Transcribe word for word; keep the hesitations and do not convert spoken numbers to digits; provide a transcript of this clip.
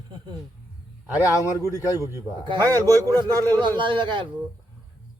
আরে আমার গুড়ি খাইব কিবা? খাই বই কুড়াত না। লাগাই আলবো।